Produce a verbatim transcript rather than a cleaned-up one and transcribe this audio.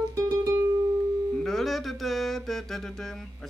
Ndole te te te te te te.